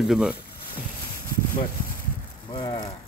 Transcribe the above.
Ба. Ба.